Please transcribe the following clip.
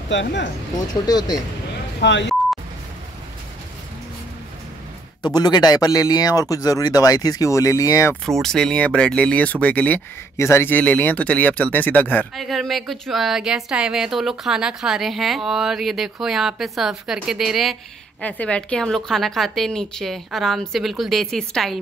है ना, तो छोटे होते हैं। हाँ। तो बुल्लू के डायपर ले लिए हैं और कुछ ज़रूरी दवाई थी इसकी वो ले लिए हैं, फ्रूट्स ले लिए हैं, ब्रेड ले लिए सुबह के लिए, ये सारी चीज़ें ले ली हैं। तो चलिए अब चलते हैं सीधा घर। हमारे घर में कुछ गेस्ट आए हुए हैं तो वो लोग खाना खा रहे हैं और ये देखो यहाँ पे सर्व करके दे रहे हैं। ऐसे बैठ के हम लोग खाना खाते हैं नीचे आराम से, बिल्कुल देसी स्टाइल।